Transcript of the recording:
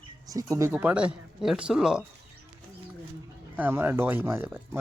શીકું બીકું પડે હેઠ શું લો. હા, અમારા ડોહીમાં છે ભાઈ.